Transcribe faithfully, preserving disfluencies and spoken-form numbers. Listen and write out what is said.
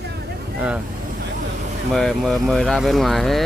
À, mời mời mời ra bên ngoài hết.